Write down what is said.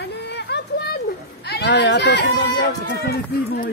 Allez, Antoine. Allez, attention, attention les filles vont.